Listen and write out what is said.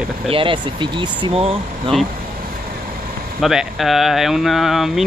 Perfetto. DRS è fighissimo, no? Sì. Vabbè, è un mini.